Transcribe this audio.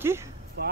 Aqui?